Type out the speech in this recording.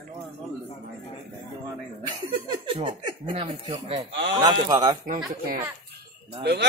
50 rồi. 50 Phật hả? 50 ngàn. Được.